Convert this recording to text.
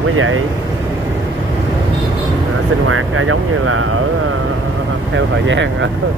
Mới dậy. Sinh hoạt giống như là ở theo thời gian.